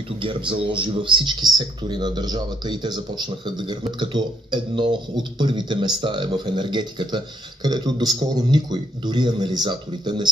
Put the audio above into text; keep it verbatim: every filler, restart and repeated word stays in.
ГЕРБ заложи във всички сектори на държавата и те започнаха да гърмят, като едно от първите места е в енергетиката, където доскоро никой, дори анализаторите, не